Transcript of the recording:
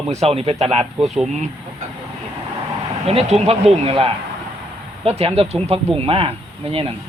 มื้อเช้านี่ไปตลาดโกสุม อยู่ในถุงผักบุ้งนั่นล่ะ แล้วแถมกับถุงผักบุ้งมา แม่ใหญ่นั่น